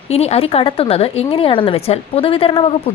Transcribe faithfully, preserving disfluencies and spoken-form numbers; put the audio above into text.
ഇനി അരി കടത്തുന്നത് എങ്ങനെയാണെന്ന് വെച്ചാൽ, പൊതുവിതരണ വകുപ്പ്.